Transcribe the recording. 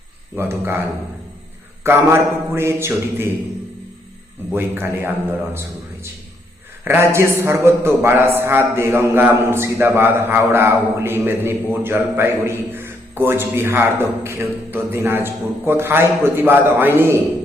গতকাল কামারপুকুরের চটিতে বৈকালে আন্দোলন শুরু হয়েছে। রাজ্যের সর্বত্র বারাসাত, দেগঙ্গা, মুর্শিদাবাদ, হাওড়া, হুগলি, মেদিনীপুর, জলপাইগুড়ি, কোচবিহার, দক্ষিণ উত্তর দিনাজপুর, কোথায় প্রতিবাদ হয়নি?